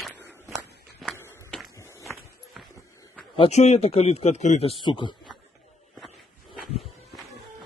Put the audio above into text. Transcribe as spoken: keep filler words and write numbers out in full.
А чё эта калитка открыта, сука?